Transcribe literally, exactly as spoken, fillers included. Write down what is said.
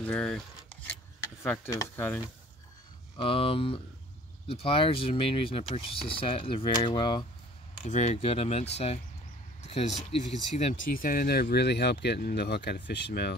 Very effective cutting. Um, the pliers are the main reason I purchased this set. They're very well, they're very good, I meant to say, because if you can see them teeth in there, really help getting the hook out of fish's mouth.